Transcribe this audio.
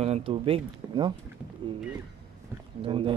Ng tubig, no? Mm. Ang ganda.